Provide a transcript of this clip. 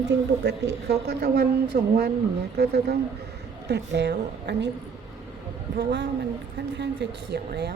จริงๆปกติเขาก็จะวันสองวันอย่างเงี้ยก็จะต้อง ตัดแล้ว อันนี้ เพราะว่ามันค่อนข้างจะเขียวแล้ว